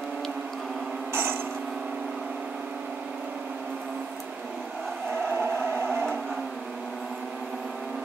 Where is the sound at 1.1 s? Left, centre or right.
Right.